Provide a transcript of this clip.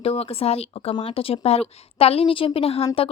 ఒకసారి ఒక మాట చెప్పారు. తల్లిని చంపిన హంతకుడు.